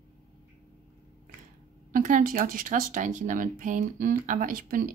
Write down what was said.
Man kann natürlich auch die Strasssteinchen damit painten, aber ich bin